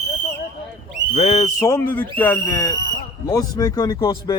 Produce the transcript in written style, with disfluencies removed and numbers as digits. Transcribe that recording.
Ve son düdük geldi. Los Mechanicos.